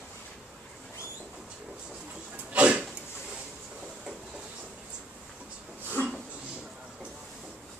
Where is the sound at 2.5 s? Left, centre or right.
Right.